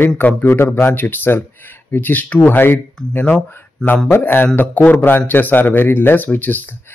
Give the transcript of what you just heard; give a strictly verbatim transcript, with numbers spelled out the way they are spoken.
In computer branch itself, which is too high, you know, number, and the core branches are very less, which is.